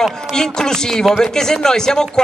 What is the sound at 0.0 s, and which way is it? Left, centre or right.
Speech, centre.